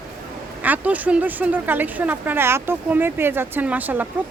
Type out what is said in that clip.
এত সুন্দর সুন্দর কালেকশন আপনারা এত কমে পেয়ে যাচ্ছেন মাশাআল্লাহ।